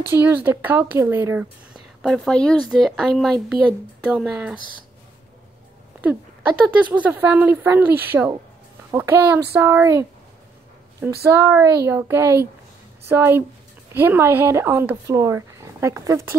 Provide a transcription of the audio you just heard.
To use the calculator, but if I used it, I might be a dumbass. Dude, I thought this was a family-friendly show. Okay, I'm sorry. I'm sorry, okay? So I hit my head on the floor like 15.